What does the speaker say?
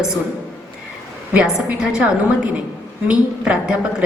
असून व्यासपीठाच्या अनुमतीने मी प्राध्यापक.